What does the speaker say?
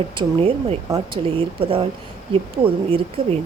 மற்றும் நேர்மறை ஆற்றலை ஈர்ப்பதால் எப்போதும் இருக்க வேண்டும்.